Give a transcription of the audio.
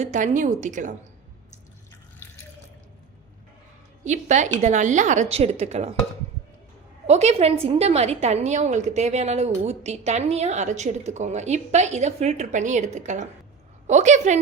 தண்ணி ஊற்றிக்கலாம். இப்போ இதை நல்லா அரைச்சி எடுத்துக்கலாம். ஓகே ஃப்ரெண்ட்ஸ், இந்த மாதிரி தண்ணியாக உங்களுக்கு தேவையான அளவு ஊற்றி தண்ணியாக அரைச்சி எடுத்துக்கோங்க. இப்போ இதை ஃபில்ட்ரு பண்ணி எடுத்துக்கலாம். Okay friends.